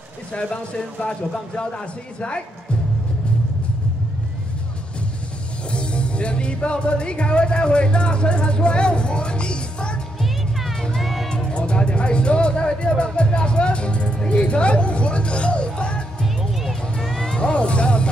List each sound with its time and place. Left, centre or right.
0.3 s a man's voice: left
5.7 s speech: left
10.2 s music: centre
11.5 s music: left
16.6 s vehicle: centre
17.4 s music: left